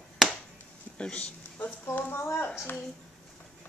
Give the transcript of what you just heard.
There's Let's pull them all out, Jean.